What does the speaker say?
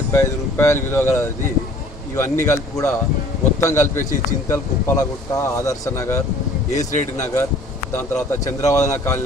75 రూపాయలు విలువ గలది. ఇవన్నీ కలిపి కూడా మొత్తం కలిపేసి చింతల్, కుప్పలగుట్ట, ఆదర్శ నగర్, ఏసిరెడ్డి నగర్, దాని తర్వాత చంద్రవదన కాలనీ.